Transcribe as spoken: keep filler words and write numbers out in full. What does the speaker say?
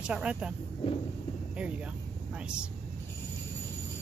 Shot right then. There you go. Nice.